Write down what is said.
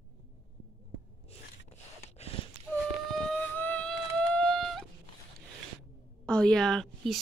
Oh yeah, he's